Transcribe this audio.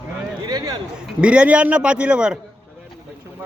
बिर्याणी आण ना पातीलभर.